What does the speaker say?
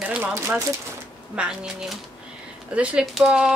נראה מה זה מעניינים. אז יש לי פה.